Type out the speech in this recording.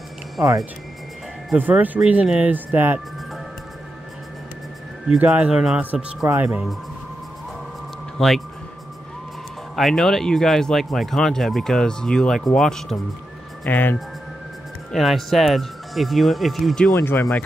Alright. The first reason is that you guys are not subscribing. Like, I know that you guys like my content because you, like, watched them. And I said, if you do enjoy my